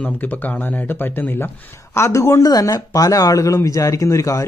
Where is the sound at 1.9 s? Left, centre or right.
Left.